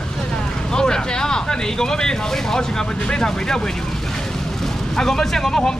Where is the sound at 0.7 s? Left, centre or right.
Centre.